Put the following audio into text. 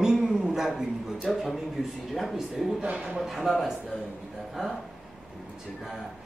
겸임을 하고 있는 거죠. 겸임교수 일을 하고 있어요. 이것도 한번 담아봤어요. 여기다가. 그리고 제가.